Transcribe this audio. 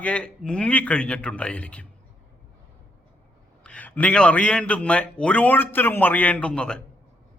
മുങ്ങിക്കഴിഞ്ഞിട്ടുണ്ടായിരിക്കും. നിങ്ങൾ അറിയേണ്ടുന്ന, ഓരോരുത്തരും അറിയേണ്ടുന്നത്.